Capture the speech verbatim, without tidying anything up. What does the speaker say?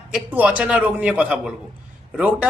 একটু অচেনা রোগ নিয়ে কথা বলবো। রোগটা।